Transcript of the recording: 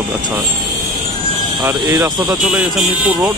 আচ্ছা, আর এই রাস্তাটা চলে গেছে মিরপুর রোড।